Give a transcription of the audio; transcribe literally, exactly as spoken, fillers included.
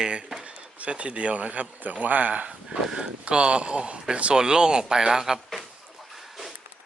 เซตทีเดียวนะครับ แต่ว่า ก็โอ้เป็นโซนโล่งออกไปแล้วครับ